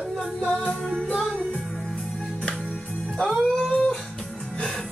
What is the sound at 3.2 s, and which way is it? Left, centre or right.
Music, centre.